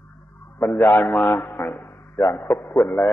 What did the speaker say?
บรรยายมาอย่างครบถ้วนแล้ว